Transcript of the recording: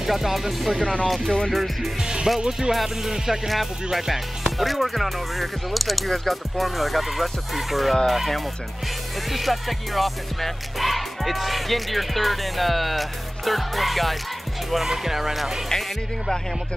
Got the offense clicking on all cylinders, but we'll see what happens in the second half. We'll be right back. What are you working on over here? Because it looks like you guys got the formula, got the recipe for Hamilton. It's just about checking your offense, man. It's getting to your third and fourth guys. This is what I'm looking at right now. Anything about Hamilton